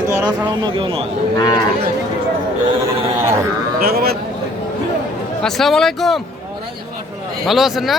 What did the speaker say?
ওরা ছাড়া অন্য কেউ নয়। দেখো ভাই। আসসালামু আলাইকুম, ভালো আছেন না?